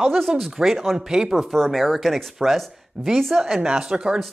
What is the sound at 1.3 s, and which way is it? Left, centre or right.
Speech, centre.